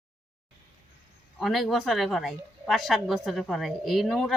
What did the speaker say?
অনেক বছরে করাই, 5-7 বছরে করাই। এই নোংরা।